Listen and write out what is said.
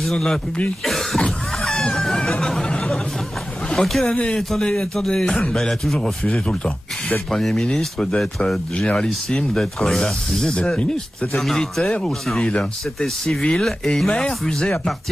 Président de la République. En quelle année? Attendez, attendez. Ben, il a toujours refusé tout le temps. D'être Premier ministre, d'être généralissime, d'être... Il a refusé d'être ministre. C'était militaire ou civil? C'était civil et il a refusé à partir